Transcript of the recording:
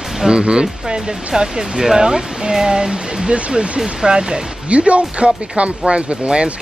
A good friend of Chuck as well, and this was his project. You don't become friends with landscape.